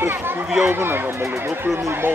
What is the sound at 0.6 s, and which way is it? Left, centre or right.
Speech, right.